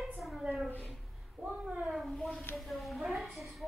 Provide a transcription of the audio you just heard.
На дороге, он может это убрать с